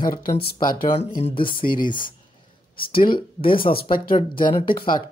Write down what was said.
Inheritance pattern in this series. Still, they suspected genetic factors.